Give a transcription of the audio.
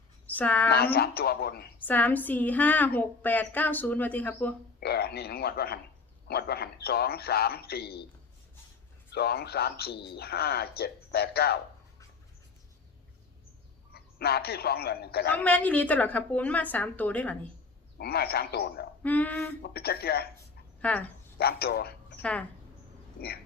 สาม มาสามตัวบน 3456890สวัสดีครับปู เออ นี่งวดว่าหัน งวดว่าหัน 234 2345789 หน้าที่สองเงินก็ได้ เอาแม่นอีหลีตัวเหรอครับปูมันมาสามตัวได้เหรอนี่ มันมาสามตัวแล้ว อืม มันเป็นจักเทีย ค่ะ สามตัว ค่ะ เนี่ย